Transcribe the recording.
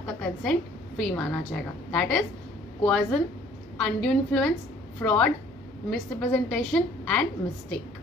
आपका consent free माना जाएगा। That is coercion, undue influence, fraud, misrepresentation and mistake.